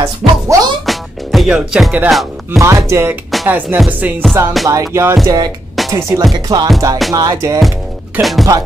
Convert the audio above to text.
What? Hey yo, check it out. My dick has never seen sunlight. Your dick tasty like a Klondike. My dick couldn't park.